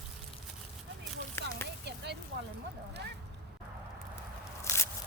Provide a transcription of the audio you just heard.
ถ้ามีคนสั่งให้เก็บได้ทุกวันเลยมั้งเดี๋ยวนะ